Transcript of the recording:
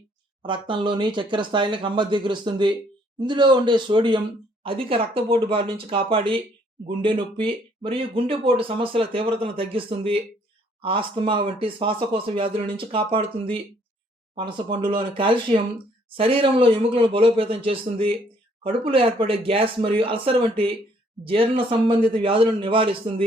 రక్తంలోని చక్కెర స్థాయిని క్రమబద్ధీకరిస్తుంది. ఇందులో ఉండే సోడియం అధిక రక్తపోటు బారి నుంచి కాపాడి గుండె నొప్పి మరియు గుండెపోటు సమస్యల తీవ్రతను తగ్గిస్తుంది. ఆస్తమా వంటి శ్వాసకోశ వ్యాధుల నుంచి కాపాడుతుంది. పనసపండులోని కాల్షియం శరీరంలో ఎముకలను బలోపేతం చేస్తుంది. కడుపులో ఏర్పడే గ్యాస్ మరియు అల్సర్ వంటి జీర్ణ సంబంధిత వ్యాధులను నివారిస్తుంది.